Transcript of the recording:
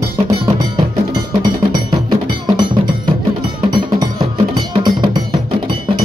(no speech)